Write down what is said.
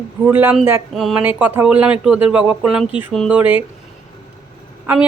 ঘুরলাম, দেখ মানে কথা বললাম একটু, ওদের বকবক করলাম কি সুন্দর এ। আমি।